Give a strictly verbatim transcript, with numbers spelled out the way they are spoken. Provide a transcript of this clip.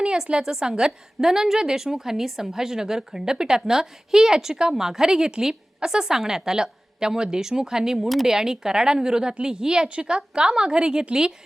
असल्याचं सांगत धनंजय देशमुखांनी संभाजीनगर खंडपीठातनं ही याचिका माघारी घेतली असं सांगण्यात आलं. त्यामुळे देशमुखांनी मुंडे आणि कराडांविरोधातली ही याचिका का माघारी घेतली?